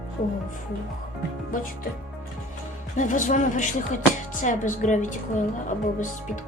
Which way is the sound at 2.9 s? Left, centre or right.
Left.